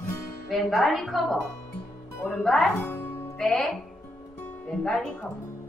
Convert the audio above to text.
왼발 recover, 오른발 back, 왼발 recover.